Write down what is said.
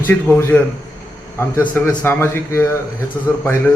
वंचित बहुजन आमच्या सगळे सामाजिक ह्याचं जर पाहिलं.